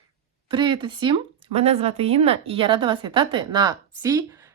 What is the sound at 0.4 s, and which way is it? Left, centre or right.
Speech, centre.